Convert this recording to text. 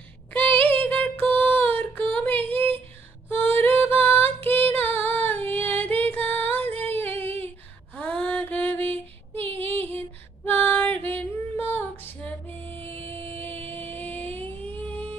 கைகள் கோர்க்குமே உருவாக்கினாய் அதிகாலையை. ஆகவே நீ என் வாழ்வின் மோட்சமே.